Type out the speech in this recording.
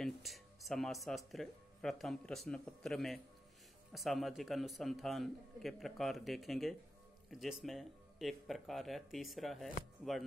समाजशास्त्र प्रथम प्रश्न पत्र में सामाजिक अनुसंधान के प्रकार देखेंगे, जिसमें एक प्रकार है, तीसरा है।